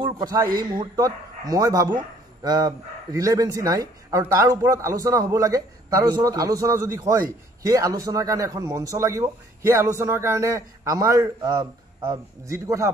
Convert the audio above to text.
কথা এই মুহূৰ্তত মই ভাবোঁ ৰিলেভেঞ্চি নাই আৰু তাৰ ওপৰত আলোচনা হ'ব লাগে। তাৰ ওচৰত আলোচনা যদি হয়, সেই আলোচনাৰ কাৰণে এখন মঞ্চ লাগিব। সেই আলোচনাৰ কাৰণে আমাৰ যিটো কথা।